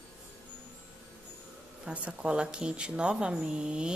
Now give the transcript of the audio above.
Passa a cola quente novamente.